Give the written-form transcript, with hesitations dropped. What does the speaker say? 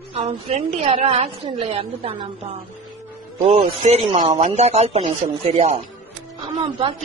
அவன் ஃப்ரெண்டு யாரோ ஆக்சிடென்ட்ல இறந்துட்டானாப்பா. ஓ சரிம்மா, வந்தா கால் பண்ணுங்க சொல்லுங்க, சரியா? ஆமாப்பா.